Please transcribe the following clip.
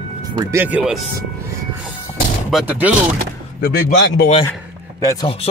It's ridiculous. But the dude, the big black boy, that's also